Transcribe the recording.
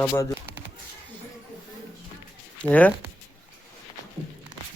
આ બાજુ હે.